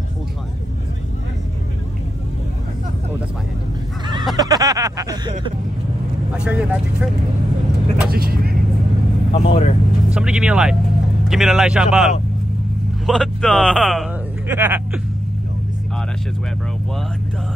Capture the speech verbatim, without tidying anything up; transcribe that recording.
Whole time. Oh, that's my hand. I show you a magic trick. A motor. Somebody give me a light. Give me the light, Shambal. What the? Oh, that shit's wet, bro. What the?